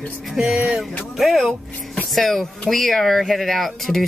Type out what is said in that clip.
Boo. Boo. So we are headed out to do